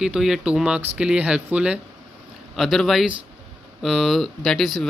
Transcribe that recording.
तो ये 2 मार्क्स के लिए हेल्पफुल है, otherwise that is.